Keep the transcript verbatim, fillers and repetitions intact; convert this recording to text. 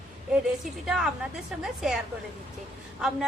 এই রেসিপিটাও আপনাদের সঙ্গে শেয়ার করে দিচ্ছি। আপনারা।